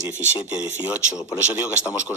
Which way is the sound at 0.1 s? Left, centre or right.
Left.